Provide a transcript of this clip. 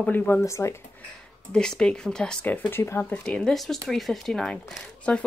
Probably one that's like this big from Tesco for £2.50, and this was £3.59. So I thought